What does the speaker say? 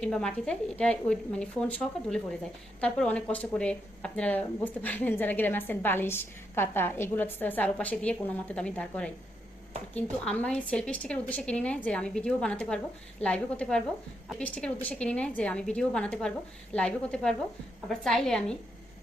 কিংবা মাটিতে এটা ওই মানে ফোন সহকারে ঢলে পড়ে যায়। তারপর অনেক কষ্ট করে, আপনারা বুঝতে পারবেন যারা গ্রামে আছেন, বালিশ কাতা এগুলো চারপাশে দিয়ে কোনো মতে আমি দাঁড় করাই। কিন্তু আমি সেলফি স্টিকের উদ্দেশ্যে কিনি নাই যে আমি ভিডিও বানাতে পারবো, লাইভও করতে পারবো। সেলফি স্টিকের উদ্দেশ্যে কিনি নাই যে আমি ভিডিও বানাতে পারবো, লাইভও করতে পারবো। আবার চাইলে আমি।